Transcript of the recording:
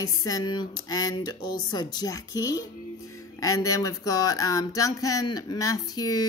Mason, and also Jackie. And then we've got Duncan, Matthew.